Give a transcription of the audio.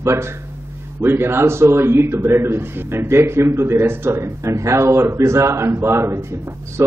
But we can also eat bread with him and take him to the restaurant and have our pizza and bar with him. So